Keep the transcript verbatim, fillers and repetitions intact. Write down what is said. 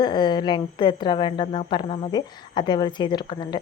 Length എത്ര വേണ്ടെന്ന് പറഞ്ഞാൽ മതി, അതേപോലെ ചെയ്തെടുക്കുന്നുണ്ട്.